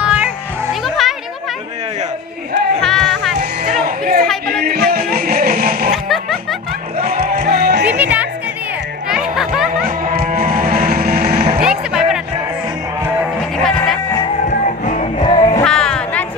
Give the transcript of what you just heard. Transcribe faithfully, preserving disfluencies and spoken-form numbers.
Ringo भाई, Ringo भाई, हाँ हाँ चलो फिर से हाय बोलो, तुम हाय बोलो। बीबी डांस कर रही है। ठीक से भाई बना, दिखा देता है। हाँ नाच।